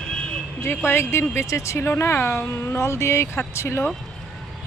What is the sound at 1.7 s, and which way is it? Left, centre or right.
Speech, left.